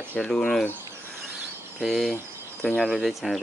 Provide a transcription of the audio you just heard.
Thiab lub na, peb tuaj nyob lub teb chaws.